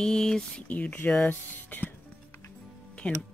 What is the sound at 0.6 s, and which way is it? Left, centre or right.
Speech, left.